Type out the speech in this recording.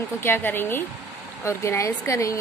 उनको क्या करेंगे, ऑर्गेनाइज करेंगे।